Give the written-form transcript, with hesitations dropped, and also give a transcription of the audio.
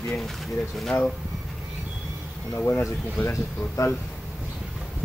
Bien direccionado, una buena circunferencia escrotal.